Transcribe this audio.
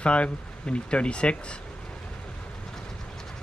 We need 36.